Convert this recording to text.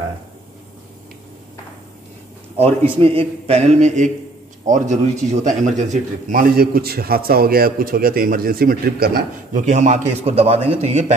और इसमें एक पैनल में एक और ज़रूरी चीज़ होता है इमरजेंसी ट्रिप। मान लीजिए कुछ हादसा हो गया, कुछ हो गया, तो इमरजेंसी में ट्रिप करना, जो कि हम आके इसको दबा देंगे तो ये।